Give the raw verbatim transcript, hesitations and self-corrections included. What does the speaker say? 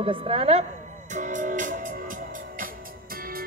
Druga strana.